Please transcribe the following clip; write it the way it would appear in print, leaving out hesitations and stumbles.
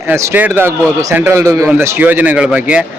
ಸ್ಟೇಟ್ದಾಗ್ಬೋದು, ಸೆಂಟ್ರಲ್ದು ಒಂದಷ್ಟು ಯೋಜನೆಗಳ ಬಗ್ಗೆ.